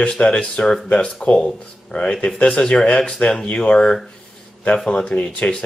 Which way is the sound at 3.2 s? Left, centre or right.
Left.